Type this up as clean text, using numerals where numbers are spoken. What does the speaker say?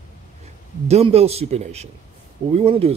Dumbbell supination. What we want to do is